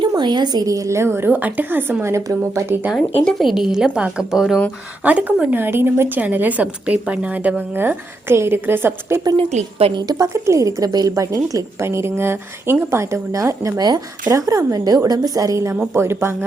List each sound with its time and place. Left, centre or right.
0.2 s a woman's voice: right
3.2 s speech: centre
5.0 s a woman's voice: centre
10.1 s a woman's voice: right
11.8 s a woman's voice: right
13.8 s a woman's voice: right
16.0 s a woman's voice: right